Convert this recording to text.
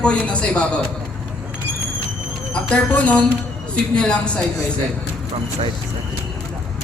Po yung nasa ibabaw. After po nun, sweep nyo lang side by side. From side to side.